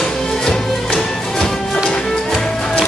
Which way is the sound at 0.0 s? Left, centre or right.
Centre.